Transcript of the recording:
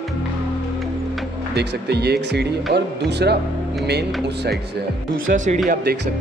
देख सकते हैं ये एक सीढ़ी और दूसरा मेन उस साइड से है। दूसरा सीढ़ी आप देख सकते।